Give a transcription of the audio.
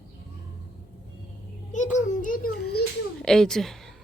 এই যে।